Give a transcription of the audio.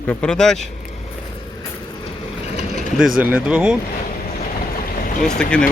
Передач. Дизельний двигун. Ось такий.